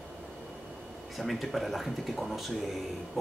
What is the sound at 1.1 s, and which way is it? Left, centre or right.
Speech, centre.